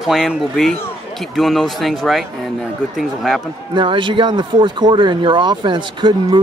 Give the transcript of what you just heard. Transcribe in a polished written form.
Plan will be keep doing those things right, and good things will happen. Now, as you got in the fourth quarter and your offense couldn't move